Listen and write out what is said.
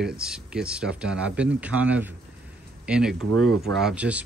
Get stuff done. I've been kind of in a groove where I've just